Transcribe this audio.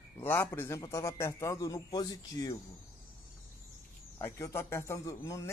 Lá, por exemplo, eu estava apertando no positivo. Aqui eu estou apertando no